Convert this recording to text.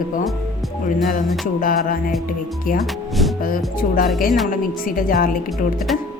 ഇപ്പോൾ ഉഴുന്ന് അതൊന്ന് ചൂടാറാനായിട്ട് വെക്കുക. അപ്പോൾ അത് ചൂടാറി കഴിഞ്ഞ് നമ്മുടെ മിക്സിയുടെ ജാറിലേക്ക് ഇട്ട് കൊടുത്തിട്ട്.